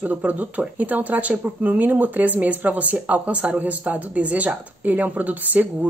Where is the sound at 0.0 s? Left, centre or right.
Right.